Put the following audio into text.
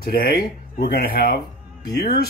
Today, we're going to have beers.